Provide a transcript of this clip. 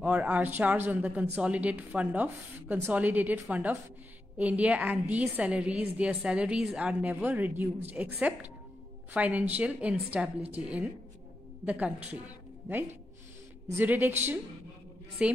Or are charged on the consolidated fund of India, and these salaries, their salaries are never reduced except financial instability in the country, right? Jurisdiction, same.